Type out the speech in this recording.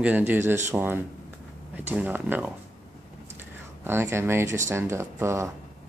I'm gonna do this one, I do not know. I think I may just end up